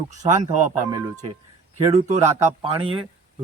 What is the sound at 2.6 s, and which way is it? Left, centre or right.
Speech, centre.